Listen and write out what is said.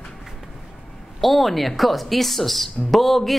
On je ko? Isus, Bog.